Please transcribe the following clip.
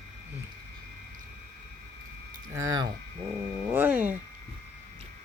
อ้าว โอ้ย